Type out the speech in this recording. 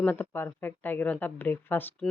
ಮತ್ತು ಪರ್ಫೆಕ್ಟ್ ಆಗಿರುವಂಥ ಬ್ರೇಕ್ಫಾಸ್ಟ್ನ.